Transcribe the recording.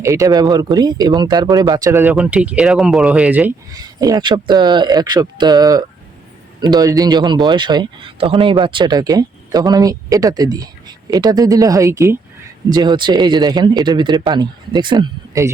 এইটা ব্যবহার করি। এবং তারপরে বাচ্চাটা যখন ঠিক এরকম বড় হয়ে যায়, এই এক সপ্তাহ 10 দিন যখন বয়স হয়, তখন এই বাচ্চাটাকে তখন আমি এটাতে দিই। এটাতে দিলে হয় কি যে হচ্ছে, এই যে দেখেন এটার ভিতরে পানি দেখছেন, এই যে।